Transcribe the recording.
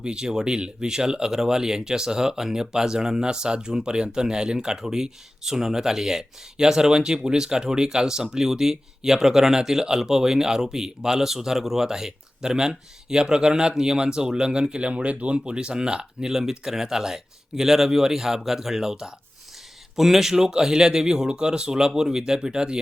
आरोपीचे वडील विशाल अग्रवाल यांच्यासह अन्य 5 जणांना 7 जूनपर्यंत न्यायालयीन काठोडी सुनावण्यात आली आहे. या सर्वांची पोलीस काठोडी काल संपली होती. या प्रकरणातील अल्पवयीन आरोपी बालसुधारगृहात आहे. दरम्यान, या प्रकरणात नियमांचं उल्लंघन केल्यामुळे दोन पोलिसांना निलंबित करण्यात आलं आहे. गेल्या रविवारी हा अपघात घडला होता. पुण्यश्लोक अहिल्यादेवी होळकर सोलापूर विद्यापीठात.